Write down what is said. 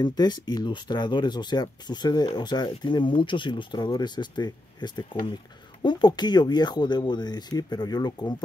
Ilustradores, o sea, sucede, o sea, tiene muchos ilustradores este cómic. Un poquillo viejo, debo de decir, pero yo lo compro.